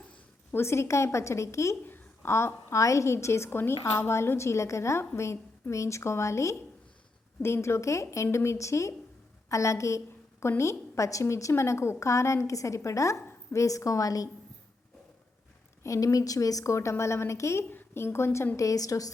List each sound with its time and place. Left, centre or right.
0.5 s a woman's voice: left
1.8 s a sound: left
2.3 s a woman's voice: left
15.8 s a woman's voice: left
17.7 s a woman's voice: left
18.5 s a woman's voice: left